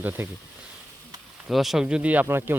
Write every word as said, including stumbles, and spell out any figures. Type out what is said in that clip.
থেকে। তো দর্শক, যদি আপনারা কেউ